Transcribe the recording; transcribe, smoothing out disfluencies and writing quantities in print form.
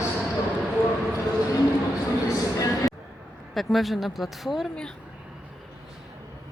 Так, ми вже на платформі.